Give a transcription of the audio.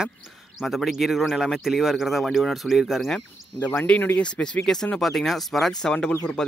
மற்றபடி கீர் கிரௌண்ட் எல்லாமே தெளிவாக இருக்கிறதா வண்டி ஓனர் சொல்லியிருக்காருங்க. இந்த வண்டியினுடைய ஸ்பெசிஃபிகேஷன் பார்த்தீங்கன்னா ஸ்வராஜ் 744.